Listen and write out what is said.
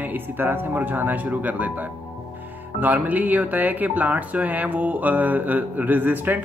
इसी तरह से मुरझाना शुरू कर देता है। नॉर्मली ये होता है कि प्लांट्स जो हैं वो रेजिस्टेंट।